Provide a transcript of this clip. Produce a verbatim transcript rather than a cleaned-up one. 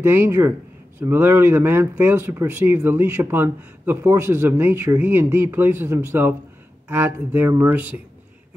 Danger. Similarly, the man fails to perceive the leash upon the forces of nature. He indeed places himself at their mercy.